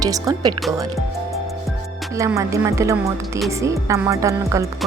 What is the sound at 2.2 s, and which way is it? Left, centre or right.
Speech, centre.